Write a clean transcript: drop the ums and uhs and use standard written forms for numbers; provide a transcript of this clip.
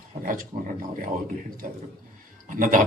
ರಾಜ್ಕುಮಾರ್ ಅಣ್ಣ ಅವ್ರು ಯಾವಾಗಲೂ ಹೇಳ್ತಾ ಇದ್ರು, ಅನ್ನದಾತ.